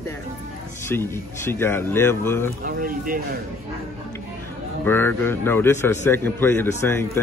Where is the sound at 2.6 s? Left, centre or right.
Right.